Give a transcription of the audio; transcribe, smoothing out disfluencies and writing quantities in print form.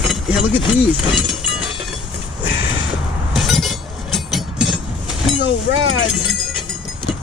Yeah, look at these. Big old rods.